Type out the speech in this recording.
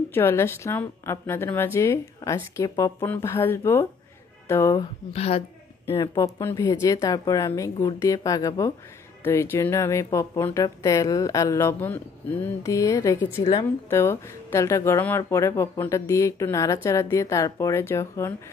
চলে আসলাম আপনাদের মাঝে। আজকে পপকর্ন ভাজবো। তো পপকর্ন ভেজে তারপর আমি গুড় দিয়ে পাকাবো। তো এই জন্য আমি পপকর্নটা তেল আর লবণ দিয়ে রেখেছিলাম। তো তেলটা গরম হওয়ার পরে পপকর্নটা দিয়ে একটু নাড়াচাড়া দিয়ে তারপরে যখন